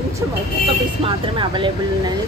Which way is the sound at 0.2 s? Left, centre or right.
Centre.